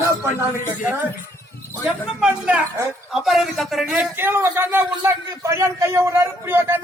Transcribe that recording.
பண்ணான்னு கேக்குறேன். என்ன பண்ணல? அப்புறம் எதுக்கு கத்துற நீ? கீழே உக்காந்தா உள்ள இங்க பையன் கைய விடுறாரு, இப்படி உக்காந்தா.